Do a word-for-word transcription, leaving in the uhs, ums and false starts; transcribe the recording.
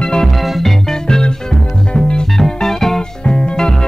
(no speech)